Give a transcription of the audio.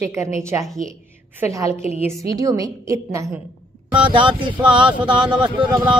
करने चाहिए। फिलहाल के लिए इस वीडियो में इतना ही। धाती स्वाहा सुधा नमस्तु।